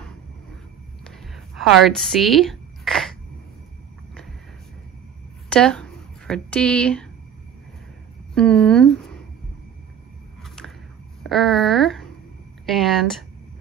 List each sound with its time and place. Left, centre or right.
1.0 s a sound: centre
5.5 s speech: centre
8.4 s speech: centre
10.4 s whip: centre
11.2 s speech: centre